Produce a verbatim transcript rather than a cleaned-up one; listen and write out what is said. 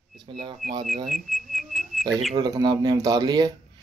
बिस्मिल्लाहिर्रहमानिर्रहीम। Pressure cooker ढक्कन आपने उतार लिया है।